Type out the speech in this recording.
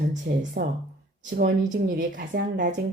전체에서 직원 이직률이 가장 낮은.